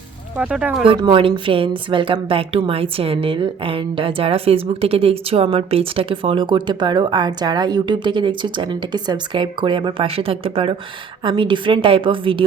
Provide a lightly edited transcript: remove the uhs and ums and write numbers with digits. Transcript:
কতটা হলো? Good morning friends, welcome back to my channel. And যারা ফেসবুক থেকে দেখছো আমার পেজটাকে ফলো করতে পারো, আর যারা ইউটিউব থেকে দেখছো চ্যানেলটাকে সাবস্ক্রাইব করে আমার পাশে থাকতে পারো। আমি different type of video.